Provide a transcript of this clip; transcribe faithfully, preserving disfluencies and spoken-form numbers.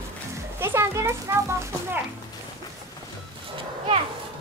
Okay, so I'm gonna snowball from there. Yeah.